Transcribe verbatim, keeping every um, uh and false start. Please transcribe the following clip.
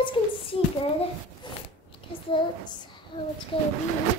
Guys can see good, because that's how it's gonna be.